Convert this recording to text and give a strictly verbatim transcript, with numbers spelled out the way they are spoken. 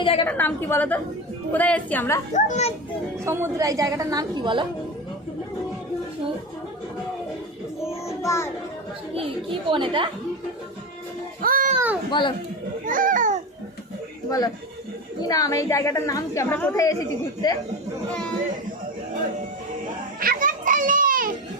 এই জায়গাটার নাম কি বলো তো? কোথায় এসেছি আমরা? সমুদ্র। এই জায়গাটার নাম কি বলো? কি কি বন এটা বলো, বলো কি নাম এই জায়গাটার নাম কি? আমরা কোথায় এসেছি ঘুরতে?